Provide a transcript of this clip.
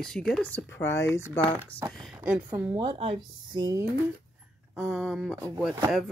So you get a surprise box, and from what I've seen, whatever.